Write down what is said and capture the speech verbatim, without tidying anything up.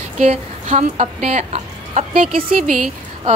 कि हम अपने अपने किसी भी।